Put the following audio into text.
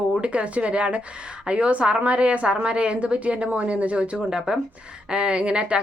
ഓടിക്കിതച്ച് വരികയാണ്. അയ്യോ സാർമാരെ സാർമാരെ, എന്ത് പറ്റി എന്റെ മോനെ എന്ന് ചോദിച്ചുകൊണ്ട്. അപ്പം ഇങ്ങനെ അറ്റാക്ക്.